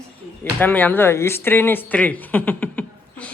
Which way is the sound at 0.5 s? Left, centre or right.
Centre.